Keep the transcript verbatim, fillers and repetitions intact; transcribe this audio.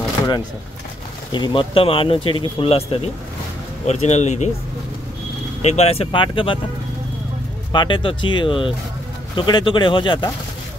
చూడండి సార్, ఇది మొత్తం ఆడ నుంచి ఇడికి ఫుల్ వస్తుంది ఒరిజినల్ ఇది. एक बार ऐसे फाट के बता, फाटे तो ची टुकड़े टुकड़े हो जाता.